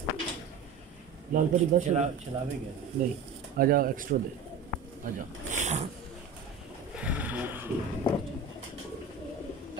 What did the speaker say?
लाल परी बस। चलावेगा? नहीं, आजा, एक्स्ट्रा दे, आजा।